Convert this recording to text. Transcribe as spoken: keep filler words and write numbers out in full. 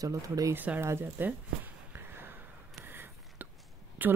चलो थोड़े इस साइड आ जाते हैं। चलो।